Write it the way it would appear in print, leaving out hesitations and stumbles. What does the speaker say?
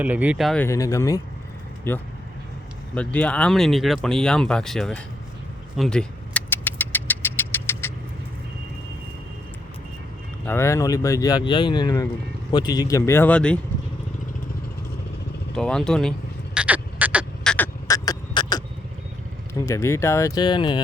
એટલે વીટ આવે છે ને ગમે જો બધી આમણી નીકળે, પણ એ આમ ભાગશે હવે ઊંધી. હવે એને ઓલી બાઈ જ્યાં જાય ને એને પોચી જગ્યા બેહવા દઈ તો વાંધો નહીં, કેમ કે વીટ આવે છે ને.